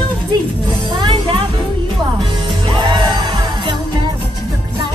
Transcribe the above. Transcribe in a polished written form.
Deeper to find out who you are. Don't matter what you look like.